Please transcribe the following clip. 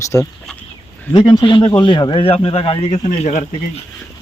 অবস্থা। যেখান সেখান থেকে করলেই হবে। এই যে আপনারা গাড়ি রেখেছেন এই জায়গার থেকেই।